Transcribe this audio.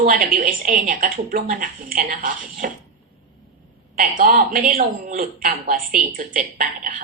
ตัว WHA เนี่ยก็ทุบลงมาหนักเหมือนกันนะคะ แต่ก็ไม่ได้ลงหลุดต่ำกว่า 4.78 อะค่ะ